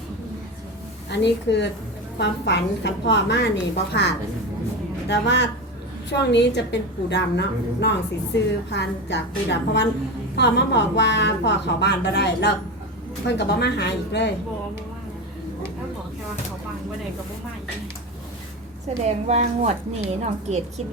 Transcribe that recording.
อันนี้คือความฝันคันพ่อมานี่บ่พลาด แต่ว่าช่วงนี้จะเป็นปู่ดำเนาะน้องสิซื้อพันจากปู่ดำเพราะว่าพ่อมาบอกว่าพ่อเขาบ้านบ่ได้แล้วเพิ่นก็บ่มาหาอีกเลย บ่มาแล้วบอกแค่ว่าเขาบ้านบ่ได้ก็บ่มาอีก แสดงว่างวดนี้น้องเกดคิด